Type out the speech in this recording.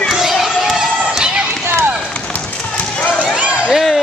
Yeah.